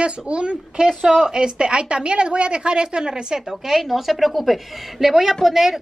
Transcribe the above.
Un queso, ahí también les voy a dejar esto en la receta, ¿ok? No se preocupe. Le voy a poner